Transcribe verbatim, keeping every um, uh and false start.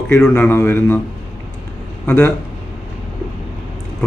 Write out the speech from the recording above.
Blockade കൊണ്ടാണ് അത് വരുന്നത്. അത്.